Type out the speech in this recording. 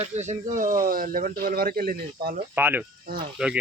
11-12 వరకు వెళ్ళింది ఇది పాలు. పాలు. ఓకే.